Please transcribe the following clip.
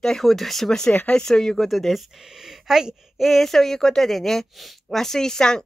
対報道しません。はい、そういうことです。はい、そういうことでね、増井さん。